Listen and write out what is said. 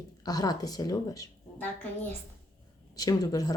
А гратися любиш? Да, конечно. Чим любиш гратися?